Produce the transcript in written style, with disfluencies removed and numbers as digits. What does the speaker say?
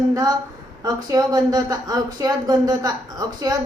अक्षयगंधता.